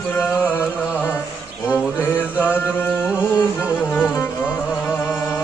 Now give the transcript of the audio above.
Brana, ode za drugoga.